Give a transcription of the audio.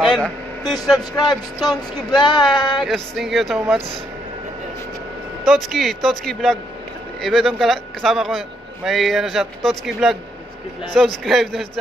And please subscribe, Totski Vlog! Yes, thank you so much. Totski Vlog. Iba itong kasama ko. May ano siya, Totski Vlog. Subscribe na.